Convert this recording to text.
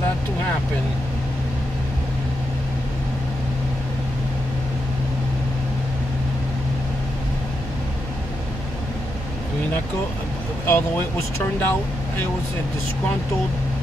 That to happen. I mean, although it was turned out, it was a disgruntled